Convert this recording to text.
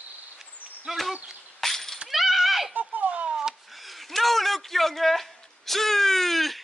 No look. Nee! No look, jongen. Zie!